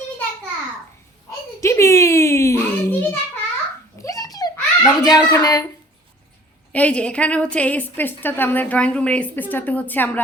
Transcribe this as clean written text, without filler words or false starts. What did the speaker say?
TV. বাবু যা ওখানে। এই যে এখানে হচ্ছে এই স্পেসটাতে, আমাদের ড্রয়িং রুমের এই স্পেসটাতে হচ্ছে আমরা।